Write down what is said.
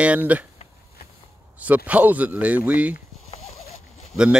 And supposedly we, the